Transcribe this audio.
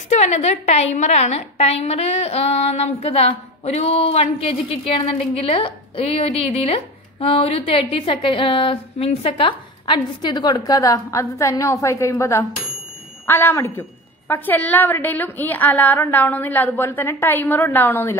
Next വന്നത് ടൈമറാണ്. Timer നമുക്കിതാ ഒരു 1 kg ആണെന്നുണ്ടെങ്കിൽ ഈ ഒരു രീതിയിൽ ഒരു 30 മിനിറ്റ്സ് ഒക്കെ അഡ്ജസ്റ്റ് ചെയ്ത് കൊടുക്കുക. അത് തന്നെ ഓഫായി കഴിയുമ്പോൾ അതാ അലാം അടിക്കും. പക്ഷെ എല്ലാവരുടെയും ഈ അലാറം ഉണ്ടാവണമെന്നില്ല, അതുപോലെ തന്നെ ടൈമർ ഉണ്ടാവണമെന്നില്ല.